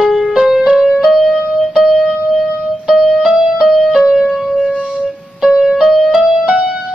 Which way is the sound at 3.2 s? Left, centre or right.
Centre.